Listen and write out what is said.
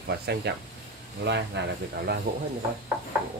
Và sang trọng. Loa là đặc biệt là loa gỗ hết nha các bác. Gỗ.